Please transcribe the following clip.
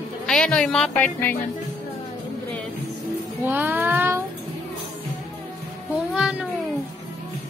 Ayan o, yung mga partner niya. Dress. Wow! Oo nga no.